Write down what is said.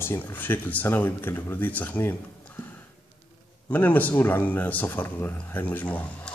ألف شيكل سنوي بكلف بلدية سخنين. من المسؤول عن سفر هاي المجموعة؟